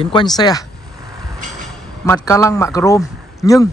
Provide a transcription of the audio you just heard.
Quanh xe, mặt ca lăng mạ chrome, nhưng.